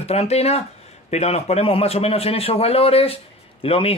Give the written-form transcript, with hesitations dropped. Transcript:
Nuestra antena, pero nos ponemos más o menos en esos valores. Lo mismo.